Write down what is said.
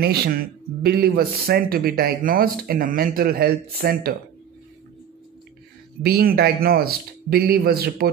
Nation, Billy was sent to be diagnosed in a mental health center. Being diagnosed, Billy was reported.